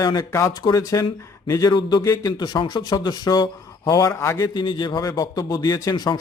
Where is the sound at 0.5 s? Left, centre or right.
Left.